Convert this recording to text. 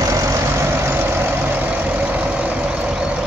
(no speech)